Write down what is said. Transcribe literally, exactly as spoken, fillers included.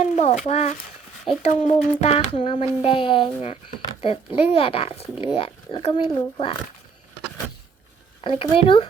มันบอกว่า ไอ้ตรงมุมตาของเรามันแดงอะแบบเลือดอะสีเลือด แล้วก็ไม่รู้ว่า อะไรก็ไม่รู้